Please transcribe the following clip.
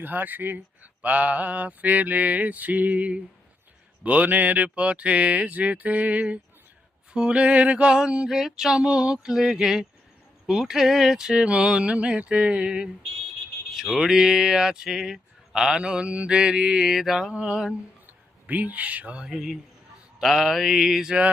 ঘাসে পা ফেলেছি। বনের পথে যেতে ফুলের গন্ধে চমক লেগে উঠেছে মন মেতে, ছড়িয়ে আছে আনন্দেরই দান বিস্ময়ে তাই।